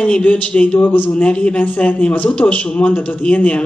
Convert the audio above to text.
Bölcsődei dolgozó nevében szeretném az utolsó mondatot írni.